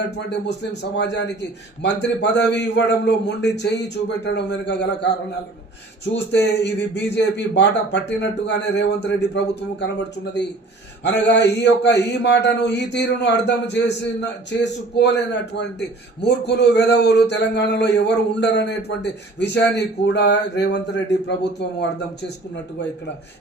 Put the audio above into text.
ముస్లిం సమాజానికి మంత్రి పదవి ఇవ్వడంలో మొండి చేయి చూపెట్టడం వెనుక గల కారణాలను చూస్తే ఇది బీజేపీ బాట పట్టినట్టుగానే రేవంత్ రెడ్డి ప్రభుత్వం కనబడుతున్నది. అనగా ఈ మాటను, ఈ తీరును అర్థం చేసుకోలేనటువంటి మూర్ఖులు, వెధవులు తెలంగాణలో ఎవరు ఉండరనేటువంటి విషయాన్ని కూడా రేవంత్ రెడ్డి ప్రభుత్వం అర్థం చేసుకున్నట్టుగా ఇక్కడ.